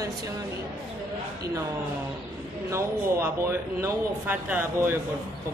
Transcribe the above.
Atención aquí y no hubo apoyo, no hubo falta de apoyo por